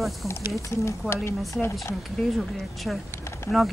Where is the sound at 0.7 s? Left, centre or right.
Left.